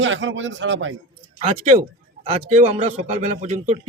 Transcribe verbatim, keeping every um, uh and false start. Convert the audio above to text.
এখনো পর্যন্ত সাড়া পাইনি। আজকেও আজকেও আমরা সকালবেলা পর্যন্ত।